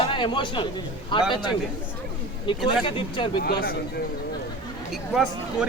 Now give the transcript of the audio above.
Emotional, heart touching. నీ కోరిక తీర్చారు big boss. Big boss.